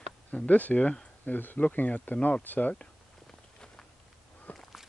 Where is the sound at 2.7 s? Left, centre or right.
Centre.